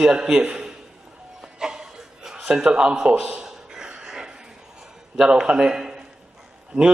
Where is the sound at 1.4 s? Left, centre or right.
Centre.